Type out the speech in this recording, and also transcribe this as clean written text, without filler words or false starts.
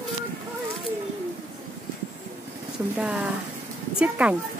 Chúng ta chiết cảnh.